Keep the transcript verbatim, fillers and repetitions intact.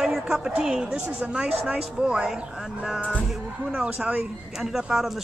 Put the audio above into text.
Your cup of tea. This is a nice, nice boy, and uh, he, who knows how he ended up out on the